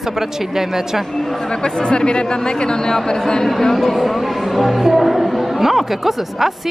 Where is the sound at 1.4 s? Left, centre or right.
Left.